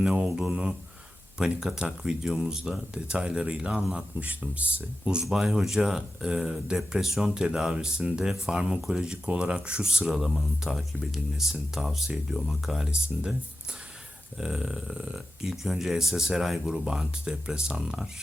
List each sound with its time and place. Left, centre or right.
0.0 s speech: centre
0.4 s mantra: centre
1.4 s speech: centre
5.2 s speech: centre
14.3 s speech: centre